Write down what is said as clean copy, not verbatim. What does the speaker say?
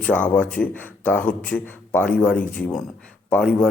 চাপ আছে তা হচ্ছে পারিবারিক জীবন। পারিবারিক।